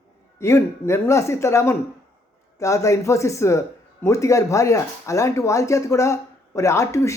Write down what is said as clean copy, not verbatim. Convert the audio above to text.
Even Nirmala Sitharaman, తర్వాత ఇన్ఫోసిస్ మూర్తి గారి భార్య, అలాంటి వాళ్ళ చేత కూడా మరి ఆర్టిఫిషియల్.